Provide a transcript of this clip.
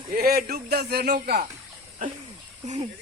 এ ডুবতাছে নৌকা।